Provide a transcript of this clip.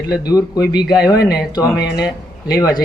એટલે દૂર કોઈ બી ગાય હોય ને તો અમે એને લેવા જઈએ.